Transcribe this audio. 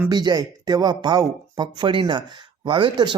લંબી જાય તેવા ભાવ મગફળીના વાવેતર.